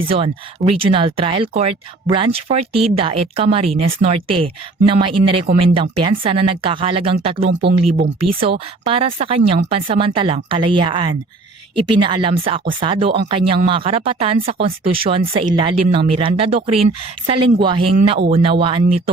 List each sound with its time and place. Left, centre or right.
0.1 s a woman's voice: right